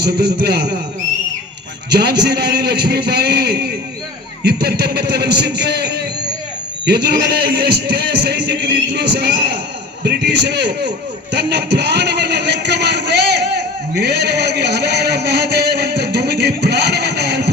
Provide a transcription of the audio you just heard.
ಸ್ವತಂತ್ರ. ಝಾನ್ಸಿ ರಾಣಿ ಲಕ್ಷ್ಮೀಬಾಯಿ 29 ವರ್ಷಕ್ಕೆ ಎದುರುಗಡೆ ಎಷ್ಟೇ ಸೈನಿಕರಿದ್ರೂ ಸಹ ಬ್ರಿಟಿಷರು ತನ್ನ ಪ್ರಾಣವನ್ನ ಲೆಕ್ಕ ಮಾಡದೆ ನೇರವಾಗಿ ಹರ ಹರ ಮಹಾದೇವ ಅಂತ ಧುಮುಕಿ ಪ್ರಾಣವನ್ನ.